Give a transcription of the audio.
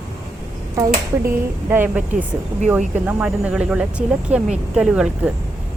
Type D diabetes ഉപയോഗിക്കുന്ന മരുന്നുകളിലുള്ള ചില കെമിക്കലുകൾക്ക്.